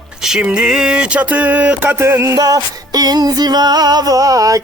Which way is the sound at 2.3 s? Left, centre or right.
Right.